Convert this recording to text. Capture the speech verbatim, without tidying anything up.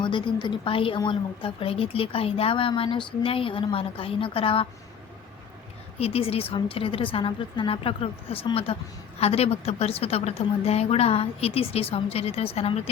उदधींतुनी पाही अमोल मुक्ता फळे घेतली काही द्यावया मानव सुज्ञाही अनुमान काही न करावा. इति श्री स्वामीचरित्र सारामृत नाना प्राकृत संमत आदरे भक्त परिस्वत प्रथम अध्याय गुढा. इति श्री स्वामीचरित्र सारामृते.